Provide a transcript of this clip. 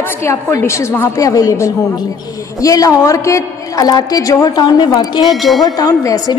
की आपको डिशेस वहाँ पे अवेलेबल होंगी। ये लाहौर के इलाके जौहर टाउन में वाक़ है। जौहर टाउन वैसे भी।